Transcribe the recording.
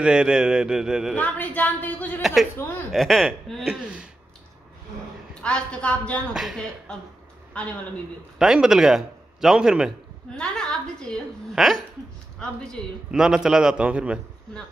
रे रे रे रे रे। मैं अपनी जान पे कुछ भी कर सकूं। आज तक आप जान होते थे, अब आने वाला बीबी। टाइम बदल गया, जाऊं फिर मैं? ना ना, आप भी चाहिए। हैं? आप भी चाहिए। ना ना, चला जाता हूँ फिर मैं। ना।